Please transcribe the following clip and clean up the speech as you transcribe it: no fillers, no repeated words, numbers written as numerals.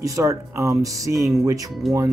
You start seeing which